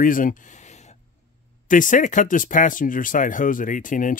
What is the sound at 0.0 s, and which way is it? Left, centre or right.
Speech, left.